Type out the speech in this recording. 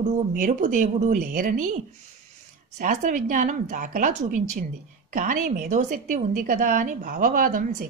మెరుపు దేవుడు లేరని శాస్త్ర విజ్ఞానం దాఖలా చూపించింది. కానీ మేధోశక్తి ఉంది కదా అని భావవాదం.